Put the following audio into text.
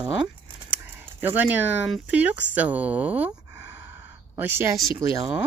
요거는 플록소 씨앗이고요.